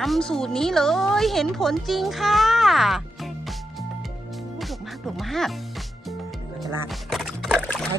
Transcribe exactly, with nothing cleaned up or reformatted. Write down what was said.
ทำสูตรนี้เลยเห็นผลจริงค่ะ ดกมากดกมาก เราจะราด